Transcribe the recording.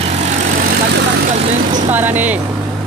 కట్టు పరీక్షలు చేసుకుంటారని.